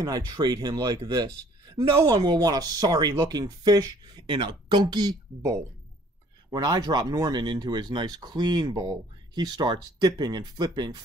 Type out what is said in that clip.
Can I trade him like this? No one will want a sorry-looking fish in a gunky bowl. When I drop Norman into his nice clean bowl, he starts dipping and flipping.